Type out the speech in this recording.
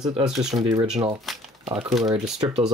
That's just from the original cooler. I just stripped those